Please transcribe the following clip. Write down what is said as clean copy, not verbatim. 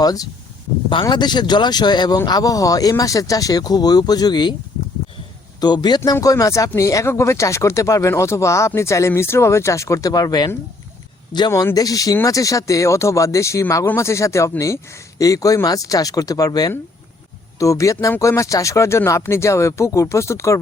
বাংলাদেশের জলাশয় এবং আবহাওয়া এই মাছের চাষে খুবই উপযোগী। তো ভিয়েতনাম কই মাছ আপনি এককভাবে চাষ করতে পারবেন অথবা আপনি চাইলে মিশ্রভাবে চাষ করতে পারবেন। যেমন দেশি শিং মাছের সাথে অথবা দেশি মাগুর মাছের সাথে আপনি এই কই মাছ চাষ করতে পারবেন। তো ভিয়েতনাম কই মাছ চাষ করার জন্য আপনি যেভাবে পুকুর প্রস্তুত করবেন।